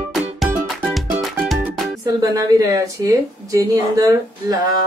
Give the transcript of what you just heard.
મિસલ બનાવી રહ્યા છીએ, જેની અંદર.